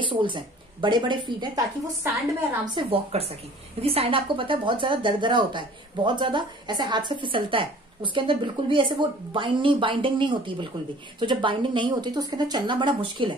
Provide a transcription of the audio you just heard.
Souls हैं, बड़े बड़े फीट है, ताकि वो सैंड में आराम से वॉक कर सके, क्योंकि सैंड आपको पता है बहुत ज्यादा दरदरा होता है, बहुत ज्यादा ऐसे हाथ से फिसलता है, उसके अंदर बिल्कुल भी ऐसे वो बाइंडिंग नहीं होती बिल्कुल भी। तो जब बाइंडिंग नहीं होती तो उसके अंदर चलना बड़ा मुश्किल है।